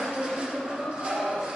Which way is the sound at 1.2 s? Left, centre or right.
Centre.